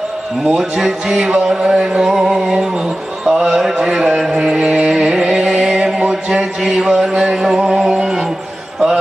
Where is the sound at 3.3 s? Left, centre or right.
Centre.